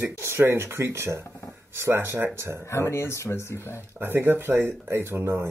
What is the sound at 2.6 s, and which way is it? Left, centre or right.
Speech, left.